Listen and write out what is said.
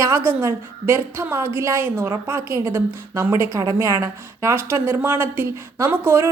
ത്യാഗങ്ങൾ വ്യർത്ഥമാകില്ല എന്ന് ഉറപ്പാക്കേണ്ടതും നമ്മുടെ കടമയാണ്. രാഷ്ട്ര നിർമ്മാണത്തിൽ നമുക്ക്.